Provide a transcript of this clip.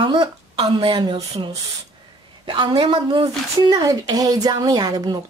Anlayamıyorsunuz. Ve anlayamadığınız için de hani heyecanlı yani bu noktada.